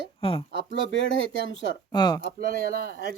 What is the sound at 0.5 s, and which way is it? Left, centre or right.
Speech, left.